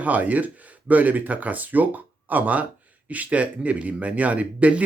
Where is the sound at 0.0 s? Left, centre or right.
Right.